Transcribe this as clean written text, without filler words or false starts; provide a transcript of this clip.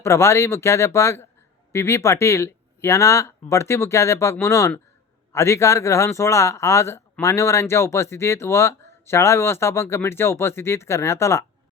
प्रभारी मुख्याध्यापक PB Patil यांना बढती मुख्याध्यापक म्हणून अधिकार ग्रहण सोहळा आज मान्यवरांच्या उपस्थितीत व शाळा व्यवस्थापन कमिटीच्या उपस्थितीत करण्यात आला.